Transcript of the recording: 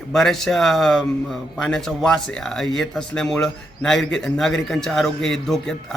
बऱ्याचशा पाण्याचा वास येत असल्यामुळं नागरिकांचे आरोग्य हे धोक्यात.